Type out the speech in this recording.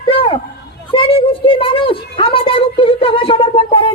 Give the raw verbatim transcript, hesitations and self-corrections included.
শ্রেণী গোষ্ঠীর মানুষ আমাদের মুক্তিযুদ্ধকে সমর্থন করে।